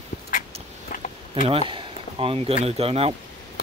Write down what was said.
Anyway, I'm going to go now.